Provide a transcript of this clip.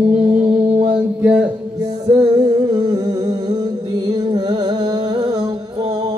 وكأسا دهاقا.